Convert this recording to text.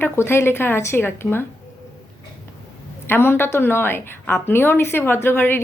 কোথায় লেখা আছে কাকিমা? এমনটা তো নয়, আপনিও নিশ্চয়ই ভদ্রঘরের।